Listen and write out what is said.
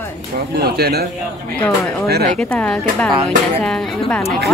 Có bưa ở trên đấy. Trời ơi, thấy cái bàn ở nhà Sang, cái bàn này quá.